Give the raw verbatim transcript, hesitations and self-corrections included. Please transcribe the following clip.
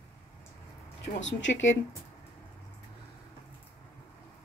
Do you want some chicken?